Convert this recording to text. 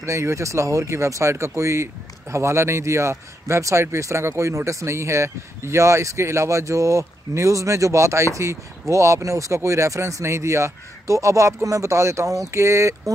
आपने UHS Lahore की website का कोई हवाला नहीं दिया, वेबसाइट पे इस तरह का कोई नोटिस नहीं है, या इसके अलावा जो न्यूज़ में जो बात आई थी वो आपने उसका कोई रेफरेंस नहीं दिया। तो अब आपको मैं बता देता हूँ कि।